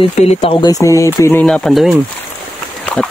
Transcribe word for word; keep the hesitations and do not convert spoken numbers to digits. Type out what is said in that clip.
Pilit ako guys ni Pinoy na panduin. At